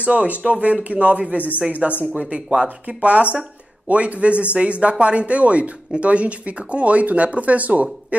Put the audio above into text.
Professor, estou vendo que 9 vezes 6 dá 54, que passa. 8 vezes 6 dá 48. Então, a gente fica com 8, né, professor?